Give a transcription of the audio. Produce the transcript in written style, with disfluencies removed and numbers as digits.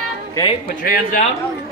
Okay, put your hands down.